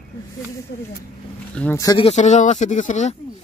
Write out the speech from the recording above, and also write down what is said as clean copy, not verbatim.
সেদিকে সরে যাও, সেদিকে সরে যা।